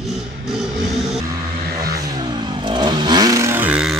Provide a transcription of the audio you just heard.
(no speech)